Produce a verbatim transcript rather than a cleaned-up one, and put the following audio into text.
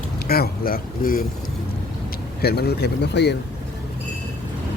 อ้าวเหรอลืม เห็นมันเห็นมันไม่ค่อยเย็น